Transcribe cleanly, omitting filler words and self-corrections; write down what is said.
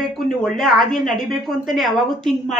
ನೀವು ಒಳ್ಳೆ ಹಾದಿಯಲ್ಲಿ ನಡಿಬೇಕು ಅಂತಲೇ ಯಾವಾಗೂ ಥಿಂಕ್.